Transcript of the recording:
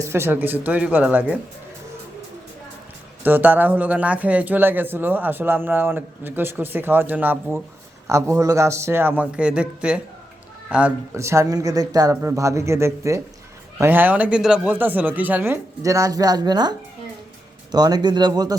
Special কিছু তৈরি করা লাগে। তো তারা হলো না খেয়ে চলে গেছিলো। আসলে আমরা অনেক রিকোয়েস্ট করছি খাওয়ার জন্য। আপু আপু হলো আসছে আমাকে দেখতে আর শারমিনকে দেখতে আর আপনার ভাবিকে দেখতে। মানে হ্যাঁ, অনেকদিন ধরে বলতেছিল কি শারমিন যে না আসবে আসবে না, তো অনেকদিন ধরে বলতে।